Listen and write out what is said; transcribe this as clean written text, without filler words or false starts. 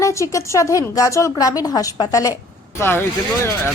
চিকিৎসাধীন গাজল গ্রামীণ হাসপাতালে। হয়েছিল।